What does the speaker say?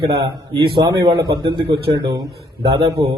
ఇక్కడ ఈ స్వామి వాళ్ళ 18కి వచ్చాడు. దాదాపు.